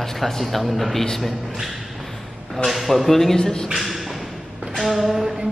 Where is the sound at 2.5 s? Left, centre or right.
Centre.